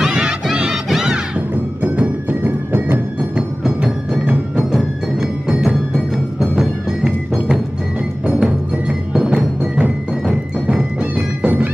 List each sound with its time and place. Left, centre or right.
0.1 s crowd: centre
0.8 s music: centre
1.8 s music: right
3.2 s music: centre
6.1 s timpani: centre
7.1 s music: centre
11.0 s music: right